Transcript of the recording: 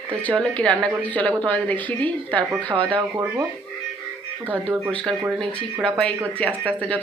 তো চলো কি রান্না করেছি চলো তোমাদের দেখিয়ে দিই, তারপর খাওয়া দাওয়া করবো। ঘর দুয়ার পরিষ্কার করে নিয়েছি, খোড়াপাই করছি আস্তে আস্তে, যত।